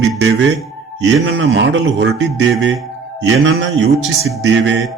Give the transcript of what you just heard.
ಇದ್ದೇವೆ, ಏನನ್ನ ಮಾಡಲು ಹೊರಟಿದ್ದೇವೆ, ಏನನ್ನ ಯೋಚಿಸಿದ್ದೇವೆ.